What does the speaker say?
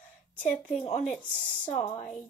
Tipping on its side.